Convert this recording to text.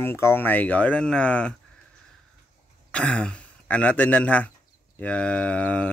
Con này gửi đến anh ở Tây Ninh ha.